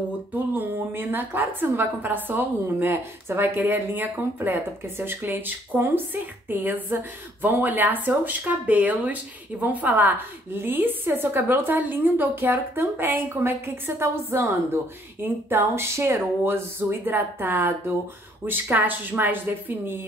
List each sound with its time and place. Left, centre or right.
0.3 s a woman's voice: right